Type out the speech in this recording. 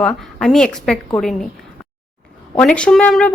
আমি এক্সপেক্ট করিনি। অনেক সময় আমরা।